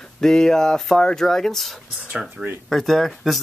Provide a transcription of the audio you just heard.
The Fire Dragons. This is turn 3. Right there. This is